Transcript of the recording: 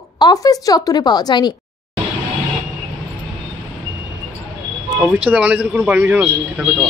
Office চত্বরে পাওয়া যায়নি। অফিসটাতে বানাইছেন, কোনো পারমিশন আছে?